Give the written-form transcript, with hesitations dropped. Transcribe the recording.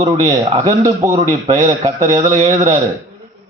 அகன்று போகிறவருடைய பெயரை கர்த்தர் எதில் எழுதுறாரு?